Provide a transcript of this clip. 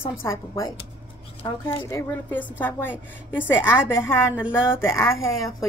Some type of way. Okay, they really feel some type of way. It said, I've been hiding the love that I have for